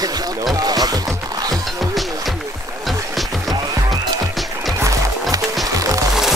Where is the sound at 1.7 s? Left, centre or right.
Centre.